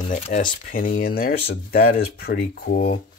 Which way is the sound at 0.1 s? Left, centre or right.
Left.